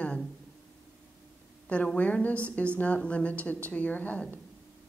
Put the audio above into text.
That awareness is not limited to your head.